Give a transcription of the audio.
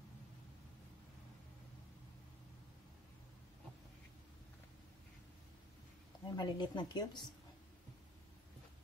Ay, maliliit na cubes.